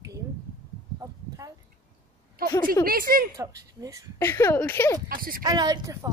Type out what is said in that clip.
Game. Toxic Mason. Toxic Mason. Okay. I subscribe. And I like to